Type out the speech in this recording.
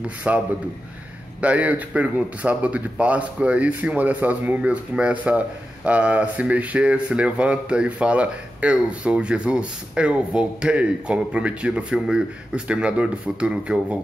No sábado. Daí eu te pergunto, sábado de Páscoa, e se uma dessas múmias começa a se mexer, se levanta e fala: eu sou Jesus, eu voltei, como eu prometi no filme O Exterminador do Futuro, que eu voltei.